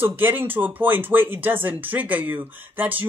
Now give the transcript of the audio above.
So getting to a point where it doesn't trigger you, that you